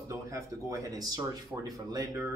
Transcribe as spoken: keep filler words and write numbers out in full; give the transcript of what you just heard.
Don't have to go ahead and search for different lenders.